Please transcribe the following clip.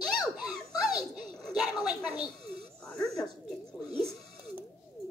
Ew! Fleas! Get him away from me! Potter doesn't get fleas.